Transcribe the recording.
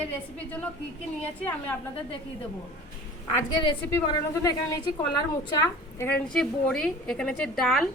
এই রেসিপির জন্য কী কী নিয়েছি আমি আপনাদের দেখিয়ে দেবো। আজকে রেসিপি বানানোর জন্য এখানে নিয়েছি কলার মোচা, এখানে নিয়েছি বড়ি, এখানে হচ্ছে ডাল।